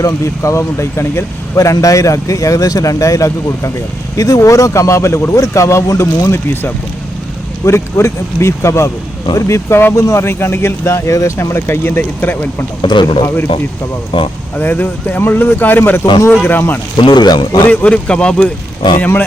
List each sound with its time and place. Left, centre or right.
0.0 s speech: left
6.5 s speech: left
7.6 s speech: left
12.8 s speech: left
14.5 s speech: left
17.0 s speech: left
17.7 s speech: centre
18.9 s speech: left